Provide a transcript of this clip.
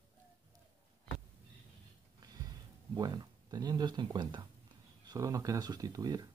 Bueno, teniendo esto en cuenta, solo nos queda sustituir.